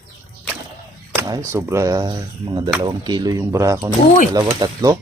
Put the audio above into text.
Ay, sobra mga 2 kilo yung barako niya. Uy! Dalawa, tatlo.